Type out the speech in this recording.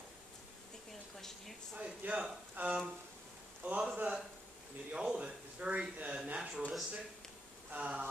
I think we have a question here. Hi, yeah. A lot of that, maybe all of it, is very naturalistic.